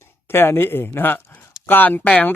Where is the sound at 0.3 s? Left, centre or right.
Left.